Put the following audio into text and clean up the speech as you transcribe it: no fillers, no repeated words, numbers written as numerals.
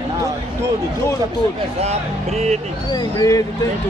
Tudo, tudo, tudo. Bride. Tem bride, tem tudo.